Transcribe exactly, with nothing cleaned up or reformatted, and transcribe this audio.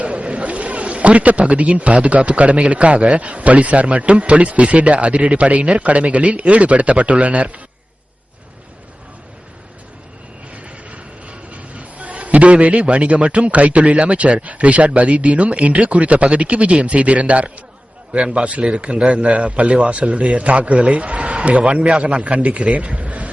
குறித்த பகுதியின் பாதுகாப்பு கடமைகளுக்காக போலீசார் மற்றும் போலீஸ் விசேட அதிரடி படையினர் கடமைகளில் ஈடுபடுத்தப்பட்டுள்ளனர். இதேவேளை வணிக மற்றும் கைத்தொழில் அமைச்சர் ரிஷாட் பதியுதீனும் இன்று குறித்த பகுதிக்கு விஜயம் செய்திருந்தார். கிராண்ட் பாஸில் இருக்கின்ற இந்த பள்ளிவாசலுடைய தாக்குதலை மிக வன்மையாக நான் கண்டிக்கிறேன்.